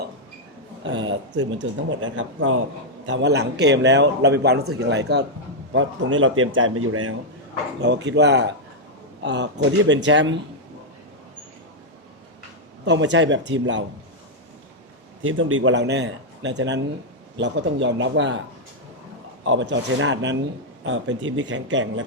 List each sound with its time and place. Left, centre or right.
0.9 s a man's voice: right
7.8 s a man's voice: right
12.8 s a man's voice: right
15.2 s a man's voice: right
19.5 s a man's voice: right